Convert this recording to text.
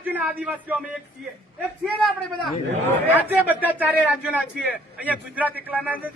રાજ્યોના આદિવાસીઓ અમે એક છીએ, એક છીએ ને આપણે બધા? આજે બધા ચારે રાજ્યોના છીએ. અહીંયા ગુજરાત એકલાના નથી.